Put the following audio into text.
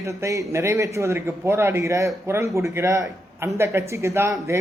நிறைவேற்றுவதற்கு போராடுகிற, குரல் கொடுக்கிற அந்த கட்சிக்கு தான்.